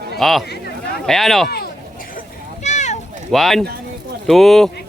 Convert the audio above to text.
Oh. Ayan oh. 1, 2,